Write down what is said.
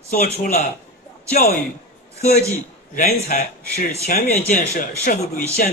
作出了教育、科技、人才是全面建设社会主义现。